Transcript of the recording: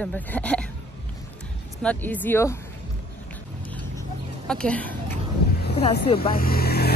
But it's not easy, oh. Okay, I think I see a bike.